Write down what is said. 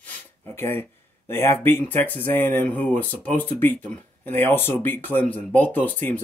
Okay? They have beaten Texas A&M, who was supposed to beat them, and they also beat Clemson. Both those teams.